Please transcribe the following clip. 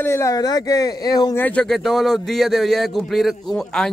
La verdad que es un hecho que todos los días debería de cumplir un año.